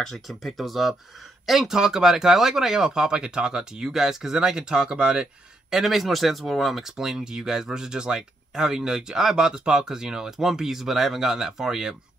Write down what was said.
Actually can pick those up and talk about it, because I like when I get a pop I can talk out to you guys, because then I can talk about it and it makes more sense for what I'm explaining to you guys versus just like having to, I bought this pop because, you know, it's One Piece, but I haven't gotten that far yet.